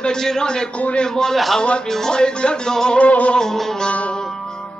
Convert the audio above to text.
Cîranê konê malê hewa bî way derdo.